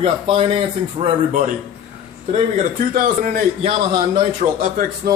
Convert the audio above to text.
We got financing for everybody. Today we got a 2008 Yamaha Nitro FXNOS